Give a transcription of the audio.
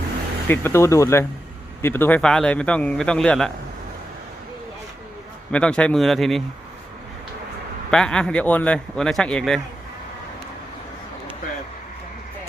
ติดประตูดูดเลย ติดประตูไฟฟ้าเลยไม่ต้องเลื่อนละ ไม่ต้องใช้มือแล้วทีนี้ ไปอ่ะเดี๋ยวโอนเลยโอนให้ช่างเอกเลย 8